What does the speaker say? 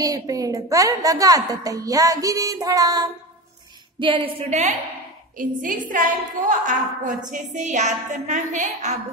पेड़ पर लगा ततैया गिरे धड़ाम। Dear student, in 6 rhyme को आपको अच्छे से याद करना है। आप।